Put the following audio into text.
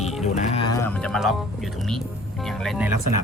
ดูนะ มันจะมาล็อกอยู่ตรงนี้ อย่างในลักษณะ